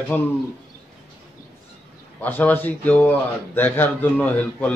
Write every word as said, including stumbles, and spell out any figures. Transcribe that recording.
এখন পাশাপাশি কেউ দেখার জন্য হেল্প করলে।